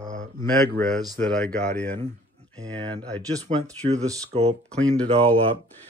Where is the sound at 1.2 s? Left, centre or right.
Centre.